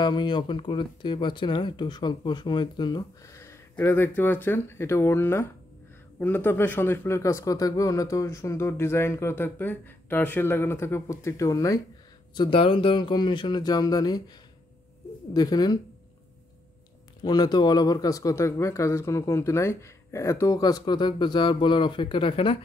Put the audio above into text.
আমি ওপেন করতে পারছি না একটু স্বল্প সময়ের জন্য। এটা দেখতে পাচ্ছেন, এটা ওড়না। ওড়না তো আপনার সন্দেশ ফুলের কাজ করা থাকবে, ওড়না তো সুন্দর ডিজাইন করা থাকবে, টার্সেল লাগানো থাকবে প্রত্যেকটা ওড়নায়। তো দারুণ দারুণ কম্বিনেশনের জামদানি দেখে নিন। ওড়না তো অল ওভার কাজ করা থাকবে, কাজের কোনো কমতি নাই, এত কাজ করা থাকবে যার বলার অপেক্ষা রাখে না।